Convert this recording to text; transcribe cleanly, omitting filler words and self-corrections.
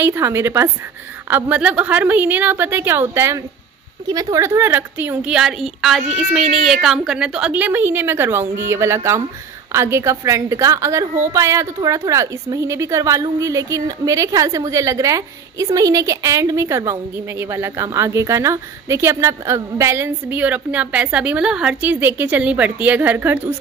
ही था मेरे पास। अब मतलब हर महीने ना पता है क्या होता है कि मैं थोड़ा थोड़ा रखती हूँ कि यार आज इस महीने ये काम करना है तो अगले महीने मैं करवाऊंगी ये वाला काम, आगे का फ्रंट का। अगर हो पाया तो थोड़ा थोड़ा इस महीने भी करवा लूँगी, लेकिन मेरे ख्याल से मुझे लग रहा है इस महीने के एंड में करवाऊंगी मैं ये वाला काम आगे का ना। देखिए अपना बैलेंस भी और अपना पैसा भी, मतलब हर चीज़ देख के चलनी पड़ती है, घर खर्च।